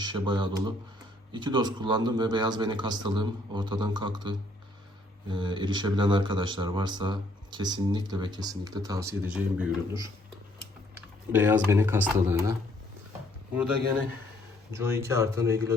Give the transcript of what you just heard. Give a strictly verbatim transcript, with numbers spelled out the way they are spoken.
Şişe bayağı dolu. İki doz kullandım ve beyaz benek hastalığım ortadan kalktı. Ee, erişebilen arkadaşlar varsa kesinlikle ve kesinlikle tavsiye edeceğim bir üründür. Beyaz benek hastalığına. Burada gene Joy iki Art'ın regülatör.